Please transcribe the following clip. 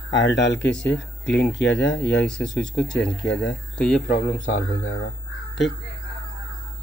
Oil डाल के इसे क्लीन किया जाए या इसे स्विच को चेंज किया जाए, तो ये प्रॉब्लम सॉल्व हो जाएगा। ठीक।